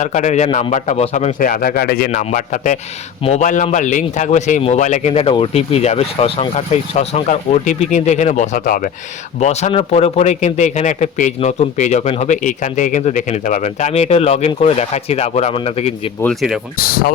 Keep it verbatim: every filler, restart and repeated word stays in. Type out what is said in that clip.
আধার কার্ডের যে নাম্বারটা বসাবেন, সেই আধার কার্ডের যে নাম্বারটাতে mobile number link থাকবে, সেই মোবাইলে কিন্তু একটা ওটিপি যাবে ছ সংখ্যার। সেই ছ সংখ্যার ওটিপি কিন্তু এখানে বসাতে হবে। বসানোর পরে পরে কিন্তু এখানে একটা পেজ, নতুন পেজ ওপেন হবে। এইখান থেকে কিন্তু দেখে নিতে পারবেন। তাই আমি এটা লগ ইন করে দেখাচ্ছি, তারপর আপনাদেরকে বলছি। দেখুন।